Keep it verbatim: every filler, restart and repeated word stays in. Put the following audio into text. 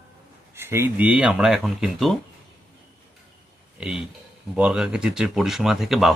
সেই দিয়েই আমরা এখন কিন্তু এই বর্গাকার চিত্রের পরিসীমা থেকে বাহু।